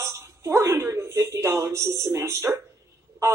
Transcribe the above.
$450 a semester.